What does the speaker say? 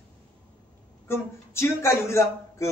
그럼 지금까지 우리가